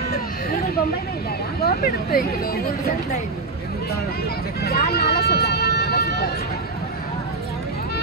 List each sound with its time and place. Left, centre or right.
1.6 s speech: left
4.6 s vehicle: left